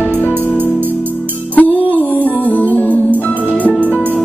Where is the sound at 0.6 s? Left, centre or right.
Right.